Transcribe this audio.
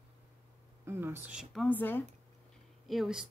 O nosso chimpanzé. Eu